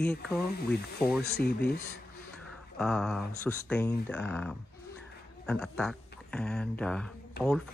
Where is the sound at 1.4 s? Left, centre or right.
Left.